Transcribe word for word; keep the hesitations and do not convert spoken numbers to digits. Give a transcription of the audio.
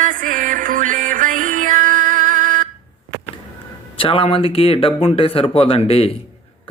సేపులేవయ్యా. చాలామందికి డబ్బుంటే సరిపోదండి.